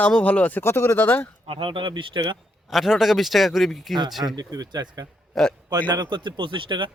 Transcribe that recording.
আমও ভালো আছে। কত করে দাদা? 18 টাকা 20 টাকা। 18 টাকা 20 টাকা করে বিক্রি হচ্ছে। হ্যাঁ, বিক্রি হচ্ছে আজকে। কয়দিন আগে করছে 25 টাকা।